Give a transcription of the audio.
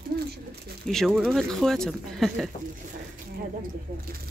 يجوعوا هاد الخواتم.